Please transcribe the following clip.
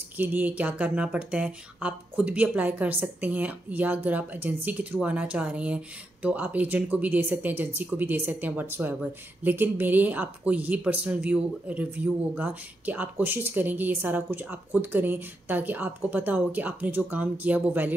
के लिए क्या करना पड़ता है। आप खुद भी अप्लाई कर सकते हैं या अगर आप एजेंसी के थ्रू आना चाह रहे हैं तो आप एजेंट को भी दे सकते हैं, एजेंसी को भी दे सकते हैं, व्हाटसोएवर। लेकिन मेरे आपको यही personal view review होगा कि आप कोशिश करें कि ये सारा कुछ आप खुद करें ताकि आपको पता हो कि आपने जो काम किया वो वैलिड।